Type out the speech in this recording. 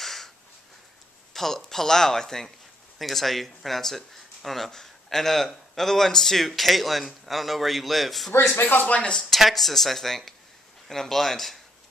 Palau, I think. I think that's how you pronounce it. I don't know. And another one's to Caitlin. I don't know where you live. Febreze may cause blindness. Texas, I think. And I'm blind.